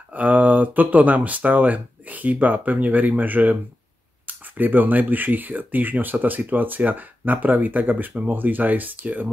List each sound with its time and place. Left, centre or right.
0.1 s speech: right